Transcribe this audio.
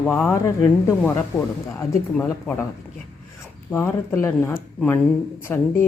வாரம் 2 முறை போடுங்க, அதுக்கு மேலே போடாதீங்க. வாரத்தில் சண்டே.